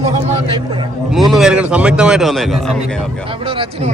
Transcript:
മൂന്ന് പേരും കൂടെ സംയുക്തമായിട്ട് വന്നേക്കാം. Okay okay.